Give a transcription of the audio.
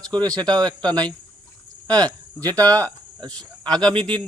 করবে সেটাও একটা নাই। হ্যাঁ, যেটা আগামী দিন।